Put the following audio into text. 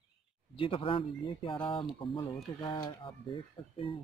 जी तो फ्रेंड, ये क्यारा मुकम्मल हो चुका है, आप देख सकते हैं।